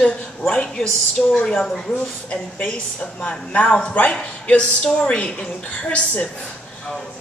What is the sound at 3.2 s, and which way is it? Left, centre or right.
A woman's voice, left.